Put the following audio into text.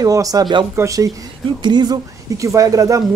sabe? Algo que eu achei incrível e que vai agradar muito.